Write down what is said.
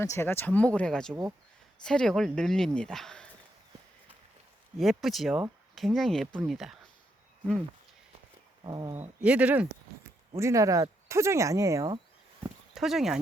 제가 접목을 해가지고 세력을 늘립니다. 예쁘지요? 굉장히 예쁩니다. 얘들은 우리나라 토종이 아니에요. 토종이 아니에요.